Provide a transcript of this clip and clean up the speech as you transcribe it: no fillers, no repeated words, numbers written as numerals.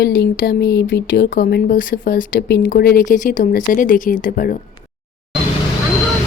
লিঙ্কটা আমি এই ভিডিওর কমেন্ট বক্সে ফার্স্টে পিন করে রেখেছি, তোমরা চাইলে দেখে নিতে পারো।